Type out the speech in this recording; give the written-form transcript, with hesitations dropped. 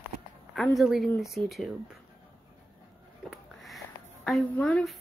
I'm deleting this YouTube. I want to.